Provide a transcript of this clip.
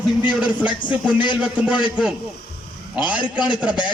ഇന്ത്യയുടെ ഒരു ഫ്ലെക്സ് പുന്നയിൽ വെക്കുമ്പോഴേക്കും ആർക്കാണ് ഇത്ര?